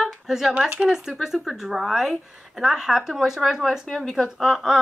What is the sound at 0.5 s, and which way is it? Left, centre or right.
Speech, centre.